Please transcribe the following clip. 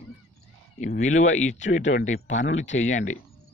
విలువ ఇచ్చేటువంటి పనులు చేయండి.